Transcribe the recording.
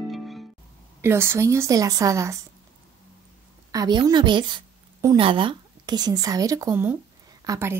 Los sueños de las hadas. Había una vez un hada que, sin saber cómo, apareció.